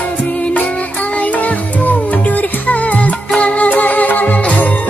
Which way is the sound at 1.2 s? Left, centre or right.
Left.